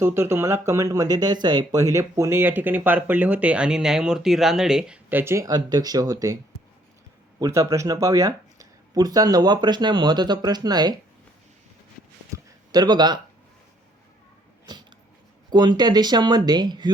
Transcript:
उत्तर तुम्हाला कमेंटमध्ये द्यायचं आहे. पहिले पुणे या ठिकाणी पार पडले होते आणि न्यायमूर्ती रानडे त्याचे अध्यक्ष होते. पुढचा प्रश्न पाहूया. पुढचा नववा प्रश्न आहे, महत्त्वाचा प्रश्न आहे. तर बघा, कोणत्या देशामध्ये